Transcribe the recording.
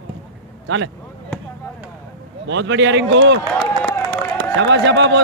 चल, बहुत बढ़िया रिंकू, शाबाश शाबाश।